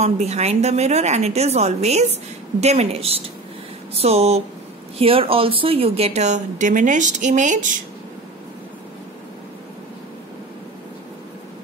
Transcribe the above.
Behind the mirror, and it is always diminished. So here also you get a diminished image.